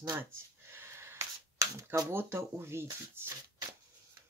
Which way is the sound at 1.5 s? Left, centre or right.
Right.